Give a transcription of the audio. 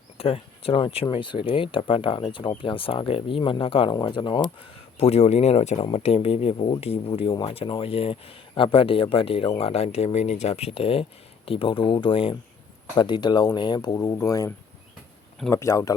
ကဲကျွန်တော်ချစ်မိတ်ဆွေတွေတပတ်တာလည်းကျွန်တော်ပြန်စားခဲ့ပြီ။မနက်ကတော့ကျွန်တော်ဗီဒီယိုလေးနဲ့တော့ကျွန်တော်မတင်ပေးဖြစ်ဘူး။ဒီဗီဒီယိုမှာကျွန်တော်အရင်အပတ်တွေအပတ်တွေတုန်းကအတိုင်းတင်ပေးနေကြဖြစ်တယ်ဒီဗုဒ္ဓဟူးတွင်ပတ်တီတစ်လုံးနဲ့ဗုဒ္ဓဟူးတွင်မပြောက်တ